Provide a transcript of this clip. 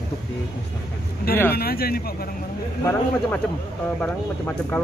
Untuk dimusnahkan. Dari mana aja ini Pak barang-barangnya? Barangnya macam-macam, barangnya macam-macam. Kalau